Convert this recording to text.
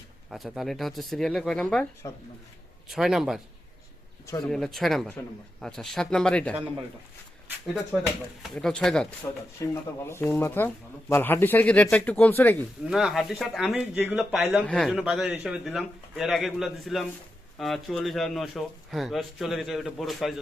আচ্ছা, তাহলে এটা হচ্ছে সিরিয়ালে কয় নাম্বার? 7 নম্বর। 6 নাম্বার। 6 নম্বর। সিরিয়ালের 6 নাম্বার। 6 নম্বর। আচ্ছা, 7 নাম্বার এটা। 7 নম্বর এটা। এটা 6 দাঁত ভাই। এটা 6 দাঁত। 6 দাঁত, শিং মাথা ভালো। সিং মাথা ভালো। হাড্ডি সার কি রেটটা একটু কমছে নাকি? না, হাড্ডি শার্ট আমি যেগুলো পাইলাম এই জন্য বাজার হিসাবে দিলাম। এর আগে গুলো দিছিলাম 44,900। চলে গেছে, ওটা বড় সাইজ।